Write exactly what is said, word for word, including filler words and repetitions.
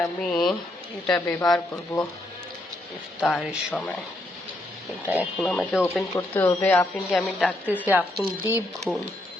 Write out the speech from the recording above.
আমি এটা ব্যবহার করব ইফতারের সময়। এটা এখন আমাকে ওপেন করতে হবে। আফরিনকে আমি ডাকতেছি, আফরিন ডিপ ঘুম।